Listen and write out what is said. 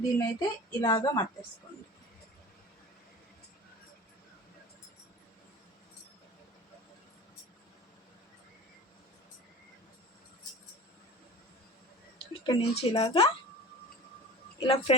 దీన్ని అయితే ఇలాగా మడతేసుకోండి. ఇక్కడ నుంచి ఇలాగా ఇలా ఫ్రంట్.